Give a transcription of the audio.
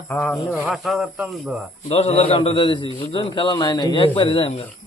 হ্যাঁ, 5,000 টান দেওয়া। 10,000 কাউন্টার দিয়ে দিছি, বুঝছেন? খেলা নাই নাই, একবারই যাই আমরা।